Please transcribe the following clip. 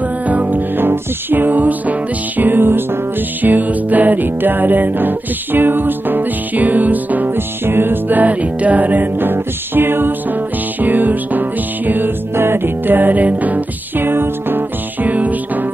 The shoes, the shoes, the shoes that he died in. The shoes, the shoes, the shoes that he died in. The shoes, the shoes, the shoes that he died in. The shoes, the shoes.